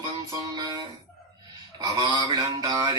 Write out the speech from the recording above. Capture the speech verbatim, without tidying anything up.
சொன்ன அவாவிளந்தாதி.